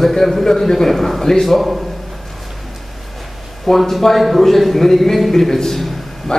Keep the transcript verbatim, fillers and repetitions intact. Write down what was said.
الكلام كله أكيد يكون إقناع. ليس quantify project management benefits.